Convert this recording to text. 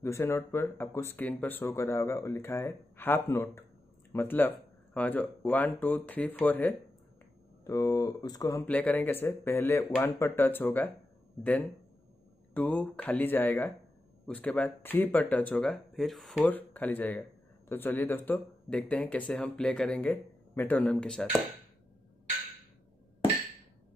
दूसरे नोट पर आपको स्क्रीन पर शो कर रहा होगा और लिखा है हाफ नोट, मतलब हमारा जो 1 2 3 4 है तो उसको हम प्ले करेंगे कैसे, पहले 1 पर टच होगा, then 2 खाली जाएगा, उसके बाद 3 पर टच होगा, फिर 4 खाली जाएगा। तो चलिए दोस्तों देखते हैं कैसे हम प्ले करेंगे मेट्रोनोम के साथ।